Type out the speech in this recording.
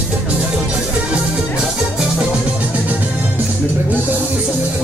Le preguntan.